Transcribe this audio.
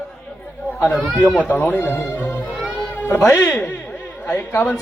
અને રૂપિયામાં તણોણી નહીં. પણ ભાઈ, આ 51.